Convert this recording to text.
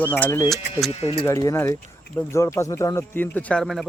आलेले आहे. तर ही पहिली गाडी येणार आहे. जवळपास मित्रांनो 3 ते 4 महिन्यापासून.